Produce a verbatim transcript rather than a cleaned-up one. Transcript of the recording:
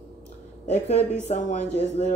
There could be someone just literally.